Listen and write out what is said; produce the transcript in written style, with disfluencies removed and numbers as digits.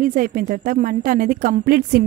అయిపోయిన తర్వాత మంట అనేది కంప్లీట్ సిమ్.